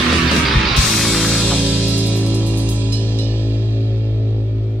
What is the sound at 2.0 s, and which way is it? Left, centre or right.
Music, right.